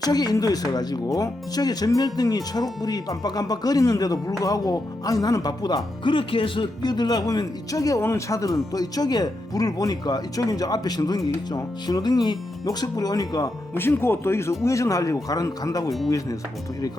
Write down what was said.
이쪽에 인도에 있어가지고 이쪽에 점멸등이 초록불이 깜빡깜빡 거리는데도 불구하고 아니 나는 바쁘다 그렇게 해서 뛰어들다 보면 이쪽에 오는 차들은 또 이쪽에 불을 보니까 이쪽에 이제 앞에 신호등이 있죠. 신호등이 녹색불이 오니까 무심코 또 여기서 우회전 하려고 간다고요. 우회전해서 보통 이렇게.